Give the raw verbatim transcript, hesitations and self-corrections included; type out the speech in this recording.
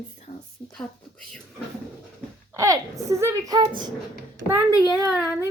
İnsansın tatlı kuşum. Evet, size birkaç ben de yeni öğrendiğim.